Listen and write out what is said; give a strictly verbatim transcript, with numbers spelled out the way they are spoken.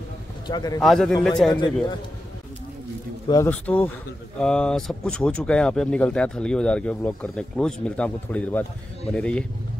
क्या करें, आज दिन ले चैन नहीं भी। तो यार दोस्तों आ, सब कुछ हो चुका है यहाँ पे, अब निकलते हैं थलगी बाजार के, ब्लॉग करते हैं क्लोज। मिलते हैं आपको थोड़ी देर बाद, बने रहिए।